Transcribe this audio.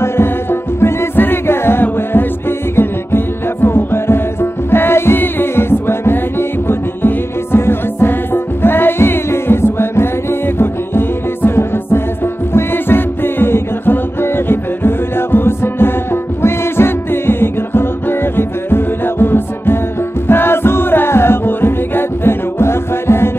من سرقة واش ديقن كلا فوق راس ايليس وماني كن يليس عساس ايليس وماني كن يليس عساس ويشديق الخلط غفروا لغوسنا ويشديق الخلط غفروا لغوسنا أزورا غور مقدن وخلان.